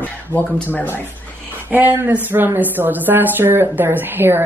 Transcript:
Welcome to my life. And this room is still a disaster. There's hair.